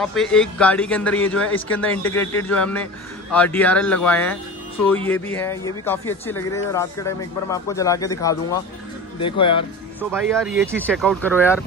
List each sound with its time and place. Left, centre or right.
0.0 s a man's voice: centre
9.9 s a man's voice: centre